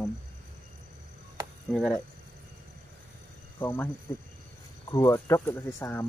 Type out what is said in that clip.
Ini karek kok mah digodhog terus.